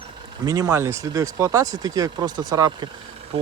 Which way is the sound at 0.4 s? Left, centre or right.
Centre.